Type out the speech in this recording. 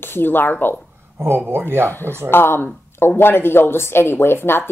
Key Largo. Oh, boy, yeah, that's right. Or one of the oldest anyway, if not